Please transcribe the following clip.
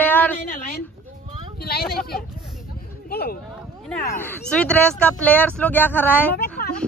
Sweet race का players लोग यहाँ खड़ा है।